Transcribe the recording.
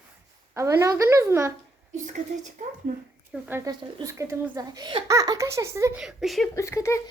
Abone oldunuz mu? Üst kata çıkar mı? Yok arkadaşlar, üst katımız var. Aa, arkadaşlar, size ışık üst kata.